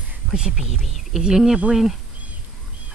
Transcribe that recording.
Where's your babies? Is you nibbling?